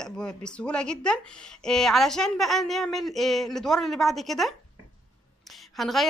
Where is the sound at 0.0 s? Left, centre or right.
Centre.